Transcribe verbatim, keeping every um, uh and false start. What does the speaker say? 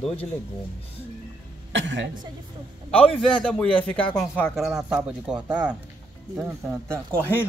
De legumes. Ao invés da mulher ficar com a faca lá na tábua de cortar, tan, tan, tan, correndo.